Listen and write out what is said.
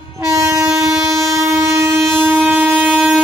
(no speech)